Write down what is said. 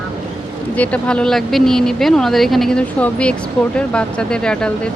যেটা ভালো লাগবে নিয়ে নেবেন। ওনাদের এখানে কিন্তু সবই এক্সপোর্টের, বাচ্চাদের, অ্যাডাল্টদের।